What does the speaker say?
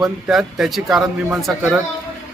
पण त्यात त्याची कारणमीमांसा करत.